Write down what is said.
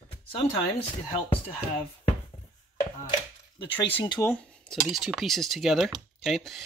Sometimes it helps to have the tracing tool. So these two pieces together, okay?